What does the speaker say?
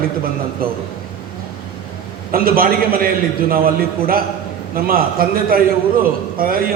ಕಲಿತು ಬಂದಂಥವ್ರು. ನಮ್ಮದು ಬಾಡಿಗೆ ಮನೆಯಲ್ಲಿದ್ದು ನಾವು ಅಲ್ಲಿ ಕೂಡ ನಮ್ಮ ತಂದೆ ತಾಯಿಯವರು ತಾಯಿಯ.